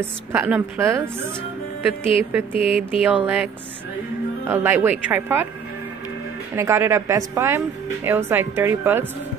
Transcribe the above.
It's Platinum Plus 5858 DLX, a lightweight tripod, and I got it at Best Buy. It was like 30 bucks.